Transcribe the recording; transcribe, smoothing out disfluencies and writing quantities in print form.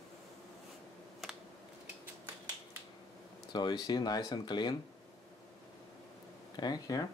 So you see, nice and clean. Okay, here.